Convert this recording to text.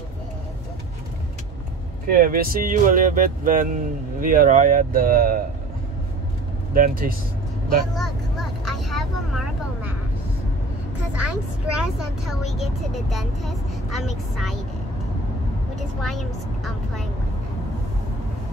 Okay, we'll see you a little bit when we arrive at the dentist. And look, I have a marble mask. Because I'm stressed until we get to the dentist, I'm excited. Which is why I'm playing with it.